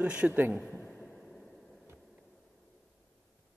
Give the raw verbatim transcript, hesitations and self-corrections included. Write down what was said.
Kirche denken.